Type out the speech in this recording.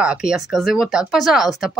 Я сказал вот так, пожалуйста.